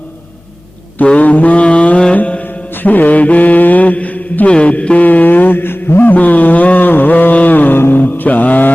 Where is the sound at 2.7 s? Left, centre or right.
Left.